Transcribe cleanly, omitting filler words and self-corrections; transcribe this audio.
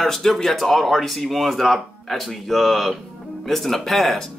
I still react to all the RDC ones that I've actually missed in the past.